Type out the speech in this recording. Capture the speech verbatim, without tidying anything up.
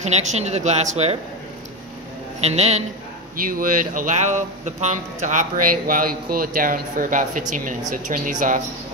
Connection to the glassware, and then you would allow the pump to operate while you cool it down for about fifteen minutes. So turn these off.